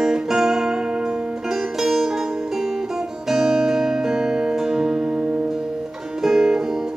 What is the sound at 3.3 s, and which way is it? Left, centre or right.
Music, centre.